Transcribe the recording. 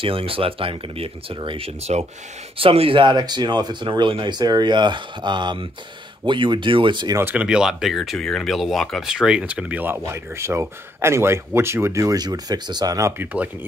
Ceiling, so that's not even going to be a consideration. So some of these attics, you know, if it's in a really nice area, what you would do is, you know, it's going to be a lot bigger too. You're going to be able to walk up straight and it's going to be a lot wider. So anyway, what you would do is you would fix this on up. You'd put like an